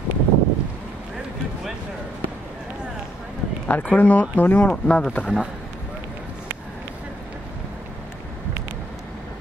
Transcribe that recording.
あれ、これの乗り物何だったかな。